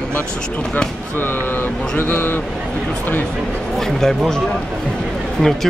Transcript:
Мач с Щутгарт може ли да ги отстрани? Дай Боже. Не отива.